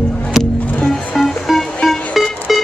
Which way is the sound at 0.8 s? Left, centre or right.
Centre.